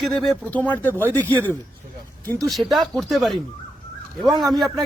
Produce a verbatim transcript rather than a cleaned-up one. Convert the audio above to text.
দেবে, প্রথমার্ধে ভয় দেখিয়ে দেবে, কিন্তু সেটা করতে পারিনি। এবং আমি আপনাকে।